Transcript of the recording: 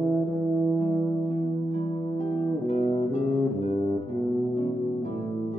(no speech)